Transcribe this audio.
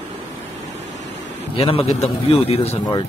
Yan ang magandang view dito sa North.